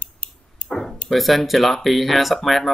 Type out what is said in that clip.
បើសិនចន្លោះពី50ម៉ែត្រមក។